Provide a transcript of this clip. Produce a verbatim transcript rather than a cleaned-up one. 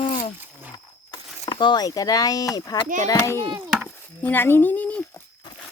ก้อยก็ได้ พัดก็ได้ นี่นะนี่นี่นี่นี่